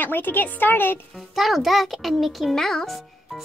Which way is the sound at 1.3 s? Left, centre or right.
Centre.